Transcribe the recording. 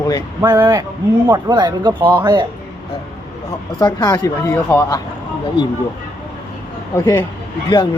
เลย ไม่ไม่ไม่หมดเมื่อไหร่มันก็พอให้อะ สัก50 นาทีก็พออ่ะยังอิ่มอยู่ โอเค อีกเรื่องหนึ่ง